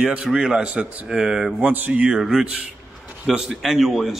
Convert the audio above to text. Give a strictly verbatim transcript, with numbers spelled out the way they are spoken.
You have to realize that uh, once a year Ruud does the annual.